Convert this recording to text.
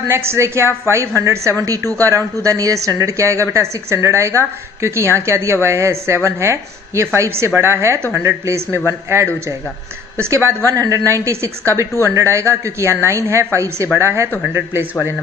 Next देखिए आप 572 का round to the nearest 100 क्या आएगा बेटा, 600 आएगा, क्योंकि यहाँ क्या दिया हुआ है 7 है, ये 5 से बड़ा है तो 100 प्लेस में 1 ऐड हो जाएगा। उसके बाद 196 का भी 200 आएगा, क्योंकि यहाँ 9 है, 5 से बड़ा है तो 100 प्लेस वाले नंबर।